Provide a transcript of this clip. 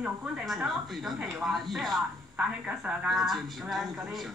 用官地咪得咯。咁譬如話，即係話戴喺腳上啊，咁樣嗰啲。